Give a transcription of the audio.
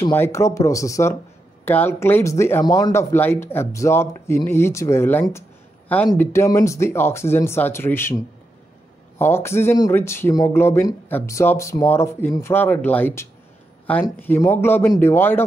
Microprocessor calculates the amount of light absorbed in each wavelength and determines the oxygen saturation. Oxygen-rich hemoglobin absorbs more of infrared light, and hemoglobin devoid of